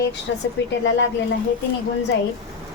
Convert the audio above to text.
एक्स्ट्राचं पीठ याला लागलेलं आहे ते निघून जाईल.